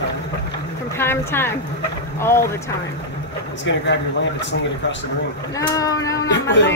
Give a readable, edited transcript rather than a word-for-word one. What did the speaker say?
From time to time. All the time. It's going to grab your lamp and sling it across the room. No, no, not my lamp.